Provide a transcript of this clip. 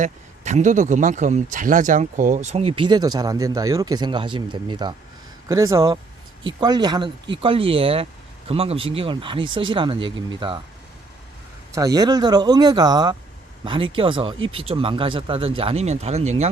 당도도 그만큼 잘 나지 않고 송이 비대도 잘 안 된다. 이렇게 생각하시면 됩니다. 그래서 잎 관리에 그만큼 신경을 많이 쓰시라는 얘기입니다. 자, 예를 들어 응애가 많이 껴서 잎이 좀 망가졌다든지 아니면 다른 영양